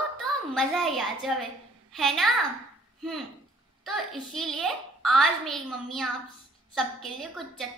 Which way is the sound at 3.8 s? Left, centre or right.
Centre.